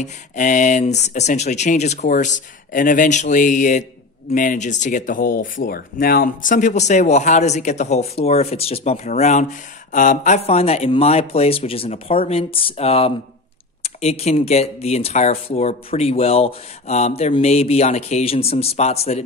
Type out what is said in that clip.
and essentially changes course, and eventually it manages to get the whole floor. Now, some people say, well, how does it get the whole floor if it's just bumping around? I find that in my place, which is an apartment, it can get the entire floor pretty well. There may be on occasion some spots that it